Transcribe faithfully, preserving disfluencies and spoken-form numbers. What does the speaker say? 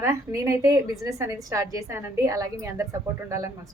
నేనైతే బిజినెస్ అనేది స్టార్ట్ చేశానండి. అలాగే మీ అందరి సపోర్ట్ ఉండాలని.